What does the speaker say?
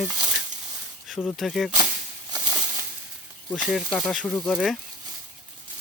শুরু থেকে কুশের কাটা শুরু করে।